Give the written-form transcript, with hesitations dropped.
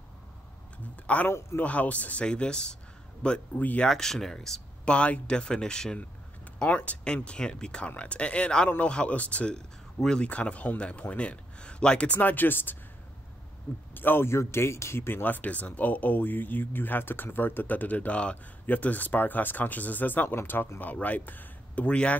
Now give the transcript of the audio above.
I don't know how else to say this, but reactionaries, by definition, aren't and can't be comrades. And I don't know how else to really kind of hone that point in. Like, it's not just, oh, you're gatekeeping leftism. Oh, you have to convert the da-da-da-da. You have to inspire class consciousness. That's not what I'm talking about, right?